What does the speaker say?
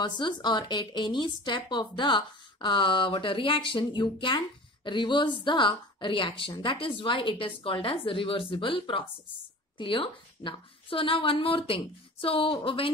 Process or at any step of the what a reaction, you can reverse the reaction. That is why it is called as reversible process. Clear? Now, so now one more thing. So when